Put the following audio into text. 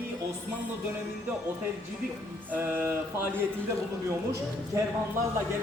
Osmanlı döneminde otelcilik faaliyetinde bulunuyormuş. Kervanlarla gelen